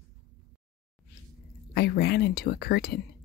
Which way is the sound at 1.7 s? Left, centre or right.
Left.